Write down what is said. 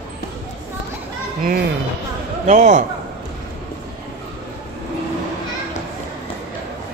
No.